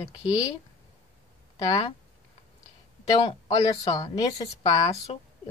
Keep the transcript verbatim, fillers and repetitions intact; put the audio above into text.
Aqui, tá? Então, olha só, nesse espaço.